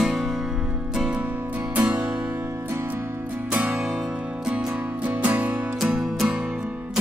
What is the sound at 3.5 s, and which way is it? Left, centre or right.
Music, centre.